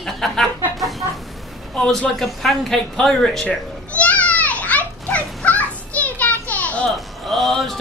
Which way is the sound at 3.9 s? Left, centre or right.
Centre.